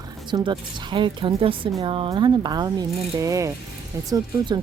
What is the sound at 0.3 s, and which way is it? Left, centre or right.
A woman's voice, centre.